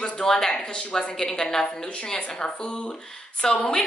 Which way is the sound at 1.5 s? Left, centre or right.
Left.